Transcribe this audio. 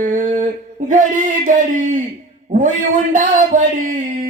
घडी घडी होई उंडा बडी.